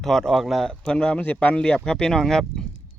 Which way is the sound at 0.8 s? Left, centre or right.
Centre.